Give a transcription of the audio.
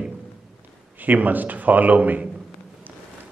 He must follow me.